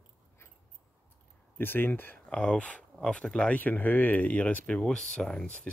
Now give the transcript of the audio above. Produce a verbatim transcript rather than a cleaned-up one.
Die sind auf, auf der gleichen Höhe ihres Bewusstseins. Die